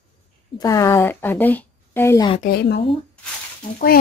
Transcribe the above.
Và ở đây, đây là cái móng que.